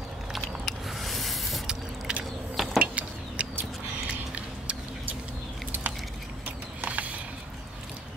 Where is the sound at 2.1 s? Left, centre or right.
Centre.